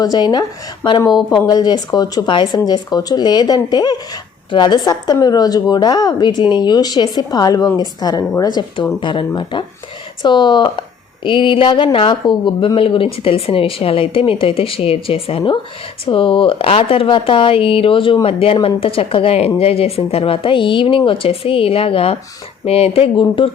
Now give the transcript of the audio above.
రోజైనా మనము పొంగల్ చేసుకోవచ్చు, పాయసం చేసుకోవచ్చు. లేదంటే రథసప్తమి రోజు కూడా వీటిని యూజ్ చేసి పాలు పొంగిస్తారని కూడా చెప్తూ ఉంటారనమాట. సో ఇలాగా నాకు గొబ్బెమ్మల గురించి తెలిసిన విషయాలు అయితే మీతో అయితే షేర్ చేశాను. సో ఆ తర్వాత ఈరోజు మధ్యాహ్నం అంతా చక్కగా ఎంజాయ్ చేసిన తర్వాత ఈవినింగ్ వచ్చేసి ఇలాగా మేమైతే గుంటూరు.